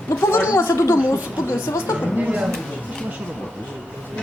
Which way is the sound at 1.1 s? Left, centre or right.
Left.